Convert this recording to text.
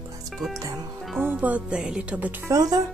Let's put them over there a little bit further.